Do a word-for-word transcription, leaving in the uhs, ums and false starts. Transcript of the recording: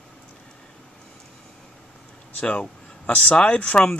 So, aside from